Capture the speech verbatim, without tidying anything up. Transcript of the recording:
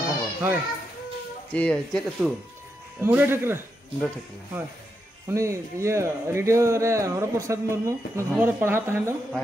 ᱦᱳᱭ। ᱪᱮ ᱪᱮᱫ ᱟᱹᱛᱩ? ᱢᱩᱲᱟᱹ ᱴᱷᱟᱹᱠᱨᱟᱹ। ᱢᱩᱲᱟᱹ ᱴᱷᱟᱹᱠᱨᱟᱹ। ᱦᱳᱭ, ᱩᱱᱤ ᱤᱭᱟᱹ ᱨᱮᱰᱤᱭᱳ ᱨᱮ ᱦᱚᱨᱚᱯᱨᱚᱥᱟᱫ ᱢᱩᱨᱢᱩ ᱩᱱᱤ ᱠᱷᱚᱵᱚᱨᱮ ᱯᱟᱲᱦᱟᱣ ᱛᱟᱦᱮᱱ ᱫᱚ।